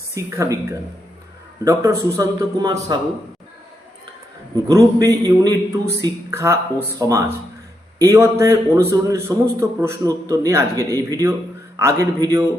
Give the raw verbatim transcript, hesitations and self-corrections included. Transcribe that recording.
শিক্ষাবিজ্ঞান, doctor Sushanta Kumar Sahu, Group B Unit two, শিক্ষা ও সমাজ, এই অধ্যায়ের অনুশীলনের সমস্ত প্রশ্ন উত্তর নিয়ে আজকের এই ভিডিও। আগের ভিডিও।